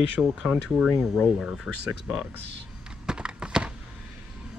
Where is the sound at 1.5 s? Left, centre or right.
Centre.